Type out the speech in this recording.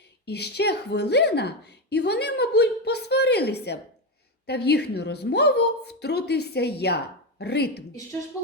І ще хвилина, і вони, мабуть, посварилися б. Та в їхню розмову втрутився я, Ритм. І що ж?